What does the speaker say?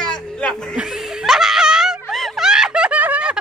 La...